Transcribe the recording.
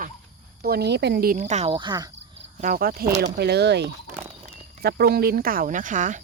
ตัวนี้เป็นดินเก่าค่ะ เราก็เทลงไปเลย จะปรุงดินเก่านะคะ